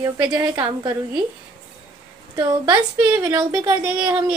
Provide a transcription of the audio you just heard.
पे जो है काम करूँगी। तो बस फिर व्लॉग भी कर देंगे हम।